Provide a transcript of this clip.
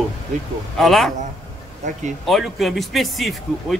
Clicou. Olha lá. Tá aqui. Olha o câmbio específico,